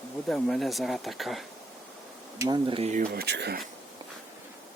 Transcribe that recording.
Буде в мене зараз така мандрівочка.